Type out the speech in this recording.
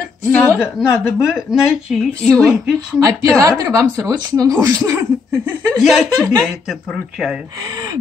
Надо бы найти и выпить нектар. Оператор вам срочно нужен. Я тебе это поручаю.